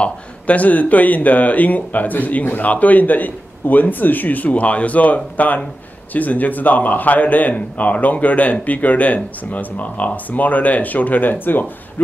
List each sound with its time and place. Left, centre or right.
0.0 s speech: left